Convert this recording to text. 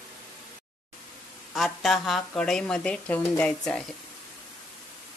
आता हा कढईमध्ये ठेवून द्यायचा आहे.